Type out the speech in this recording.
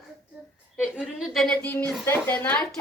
Ve ürünü denediğimizde denerken